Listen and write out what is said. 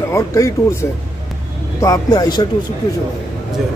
और कई टूर्स हैं, तो आपने आयशा टूर्स को क्यों चुना? जी।